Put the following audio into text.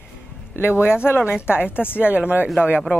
Le voy a ser honesta, esta silla yo lo había probado.